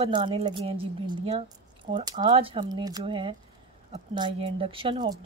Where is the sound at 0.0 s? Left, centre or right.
Right.